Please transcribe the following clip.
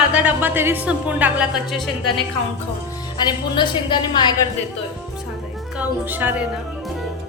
अर्धा डब्बा तरीच संपवून टाकला कच्चे शेंगदाणे खाऊन खाऊन आणि पूर्ण शेंगदाणे माझ्याकडे देतोय. सांगा, इतका हुशार आहे ना.